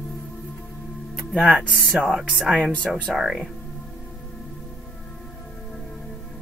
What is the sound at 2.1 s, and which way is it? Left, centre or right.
Speech, centre.